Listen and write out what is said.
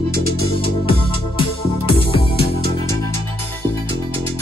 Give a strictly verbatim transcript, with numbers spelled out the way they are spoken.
(no speech)